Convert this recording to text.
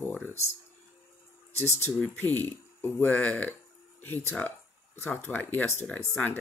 Just to repeat what he talked about yesterday, Sunday.